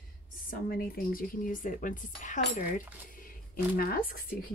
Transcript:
So many things. You can use it once it's powdered in masks. You can